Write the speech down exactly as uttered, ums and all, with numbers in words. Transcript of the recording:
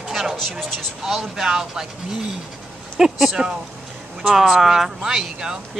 Kennel. She was just all about like me. So, which was great for my ego.